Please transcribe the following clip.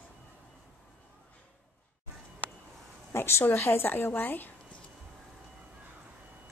Make sure your hair's out of your way.